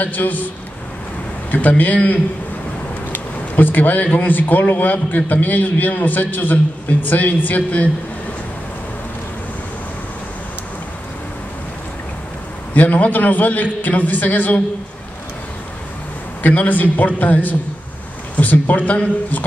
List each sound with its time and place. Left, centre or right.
0.0 s speech: left
1.5 s speech: left
12.7 s speech: left
16.4 s speech: left